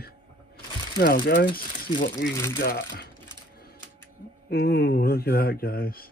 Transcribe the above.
Now, guys, see what we got. Ooh, look at that, guys.